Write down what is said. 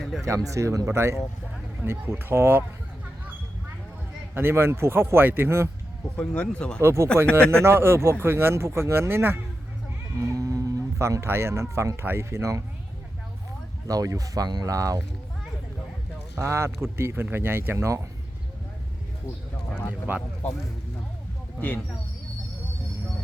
จำชื่อมันบ่ได้ อันนี้ภูทอก อันนี้มันภูเขาควายติหือ ภูควายเงินซะวะ เออ ภูควายเงินนะเนาะ เออ ภูควายเงิน ภูควายเงินนี่นะ ฝั่งไทย อันนั้นฝั่งไทยพี่น้อง เราอยู่ฝั่งลาว ป๊าด กุฏิเพิ่นก็ใหญ่จังเนาะ อันนี้วัด ป้อมอยู่นั่น จีน